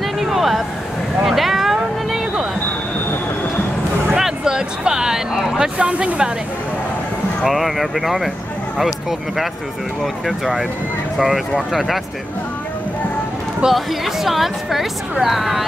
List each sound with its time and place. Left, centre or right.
0.0 s a sound: centre
4.1 s a sound: centre
5.8 s speech: centre
7.4 s speech: centre
10.2 s speech: centre
13.7 s speech: centre